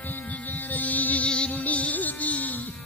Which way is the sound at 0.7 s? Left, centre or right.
Left.